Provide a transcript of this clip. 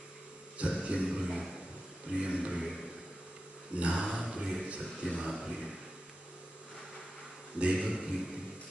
Satyam bruyat, priyam bruyat, na bruyat satyama priyam. Deva Priti.